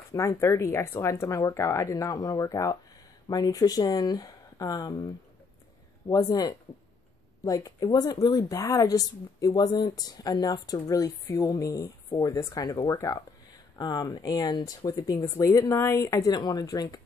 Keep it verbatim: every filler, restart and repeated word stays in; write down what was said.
nine thirty. I still hadn't done my workout. I did not wanna work out. My nutrition, um, wasn't like, it wasn't really bad. I just, it wasn't enough to really fuel me for this kind of a workout. Um, and with it being this late at night, I didn't wanna drink